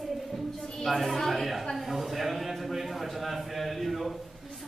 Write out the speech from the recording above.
Vale, nos gustaría continuar este proyecto aprovechando la Feria del Libro.